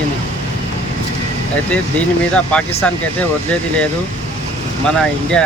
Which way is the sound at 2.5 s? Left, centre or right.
Centre.